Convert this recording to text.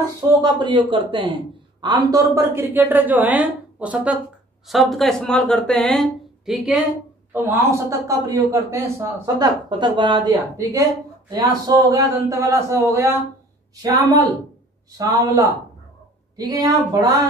सो का प्रयोग करते हैं। आमतौर पर क्रिकेटर जो हैं वो शतक शब्द का इस्तेमाल करते हैं, ठीक है, तो वहां शतक का प्रयोग करते हैं, शतक शतक बना दिया, ठीक है। तो यहाँ सो हो गया, दंत वाला सो हो गया। श्यामल, श्यामला, ठीक है, यहाँ बड़ा।